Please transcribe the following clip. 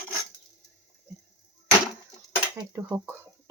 একটু হোক।